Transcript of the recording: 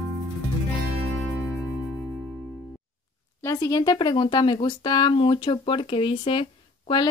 La siguiente pregunta me gusta mucho porque dice: ¿cuál